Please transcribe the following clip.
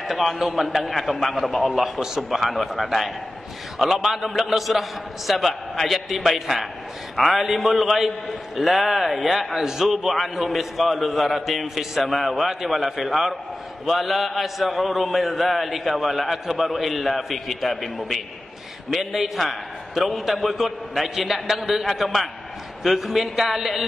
ទាំងអស់នោះមិនដឹងអាថ៌កំបាំងរបស់អល់ឡោះស៊ុបហានវតាឡាដែរ។ អល់ឡោះបានរំលឹកនៅសូរ៉ាសាបាអាយ៉ាត់ទី3ថា អាលីមុលហ្គៃបឡាយ៉ាហ្ស៊ូបអានហ៊ូមីស្កាលហ្សារទីនហ្វីសាម៉ាវ៉ាទីវឡាហ្វីលអរវឡាអស្ហ្គរុមិនហ្សាលិកវឡាអក្បរុអ៊ីឡាហ្វីគីតាប៊ីមុប៊ីន។ មានន័យថាទ្រង់តែមួយគត់ដែលជាអ្នកដឹងរឿងអាថ៌កំបាំង គឺគ្មានការលាក់